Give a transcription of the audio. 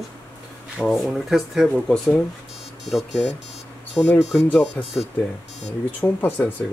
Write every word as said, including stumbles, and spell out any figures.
어, 오늘 테스트 해 볼 것은 이렇게 손을 근접했을 때, 이게 초음파 센서이거든요.